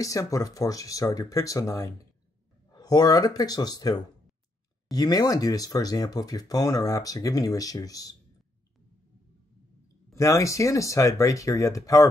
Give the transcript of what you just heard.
Simple to force restart your Pixel 9 or other Pixels too. You may want to do this, for example, if your phone or apps are giving you issues. Now you see on the side right here, you have the power